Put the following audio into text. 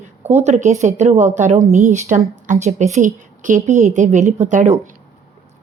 కూతురికే శత్రువు అవుతారో మీ ఇష్టం అని చెప్పేసి కేపీ అయితే వెళ్ళిపోతాడు.